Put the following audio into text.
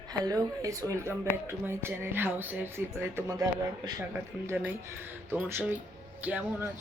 Hello guys, welcome back to my channel house wife শিল্পাতে তোমাদের আবার একবার স্বাগতম জানাই। তোমরা সবাই কেমন আছো?